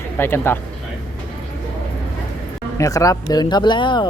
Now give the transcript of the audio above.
ไปกันต่อ เนี่ยครับเดินเข้าไปแล้ว